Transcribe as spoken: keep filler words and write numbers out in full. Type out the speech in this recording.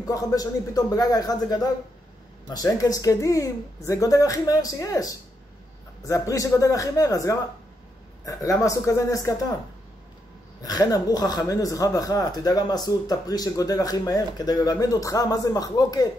כל כך הרבה שנים, פתאום בלילה אחד זה גדל. מה שאין כן שקדים, זה גודל הכי מהר שיש. זה הפרי שגודל הכי מהר, אז למה, למה עשו כזה נס קטן? לכן אמרו חכמינו זכרונם לברכה, אתה יודע למה עשו את הפרי שגודל הכי מהר? כדי ללמד אותך מה זה מחלוקת.